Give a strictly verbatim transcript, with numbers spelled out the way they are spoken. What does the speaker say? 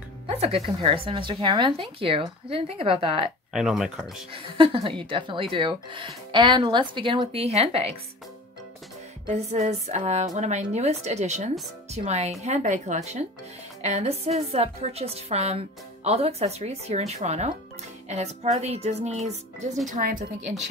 That's a good comparison, Mister Cameraman. Thank you. I didn't think about that. I know my cars. You definitely do. And let's begin with the handbags. This is uh, one of my newest additions to my handbag collection. And this is uh, purchased from Aldo Accessories here in Toronto. And it's part of the Disney's Disney Times, I think,